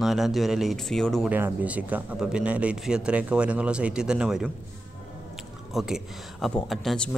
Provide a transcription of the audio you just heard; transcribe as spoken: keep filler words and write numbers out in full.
നാലാം തീയതി വരെ ലേറ്റ് ഫീയോട് കൂടിയാണ് അപേക്ഷിക്കുക. അപ്പോൾ പിന്നെ ലേറ്റ് ഫീ എത്രയൊക്കെ വരുന്നുള്ള സൈറ്റിൽ തന്നെ വരും. ഓക്കെ, അപ്പോൾ അറ്റാച്ച്മെൻറ്റ്.